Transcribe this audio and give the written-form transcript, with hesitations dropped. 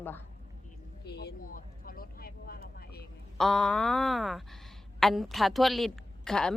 บ่ กิน เขาลดให้เพราะว่าเรามาเอง อ๋อ อันถ้า tourist ค่ะ